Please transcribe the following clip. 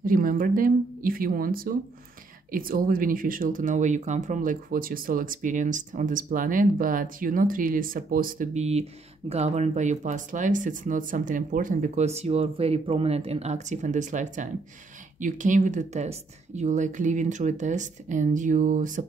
Remember them if you want to. It's always beneficial to know where you come from, like what your soul experienced on this planet, but you're not really supposed to be governed by your past lives. It's not something important because you are very prominent and active in this lifetime. You came with a test, you like living through a test, and you